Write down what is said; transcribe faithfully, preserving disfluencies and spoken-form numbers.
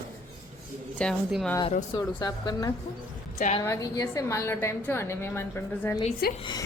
ત્યાં સુધીમાં રસોડું સાફ કરી નાખું. ચાર વાગી ગયા છે, માલનો ટાઈમ છે અને મહેમાન પણ રજા લે છે.